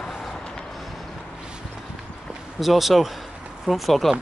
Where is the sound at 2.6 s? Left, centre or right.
Centre.